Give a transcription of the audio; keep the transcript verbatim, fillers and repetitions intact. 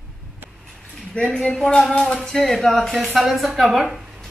দেন এরপর আমরা হচ্ছে এটা হচ্ছে সাইলেন্সার কাভার।